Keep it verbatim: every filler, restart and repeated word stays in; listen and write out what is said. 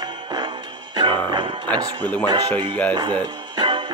Um, I just really want to show you guys that.